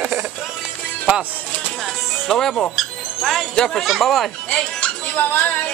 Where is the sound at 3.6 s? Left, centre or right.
Centre.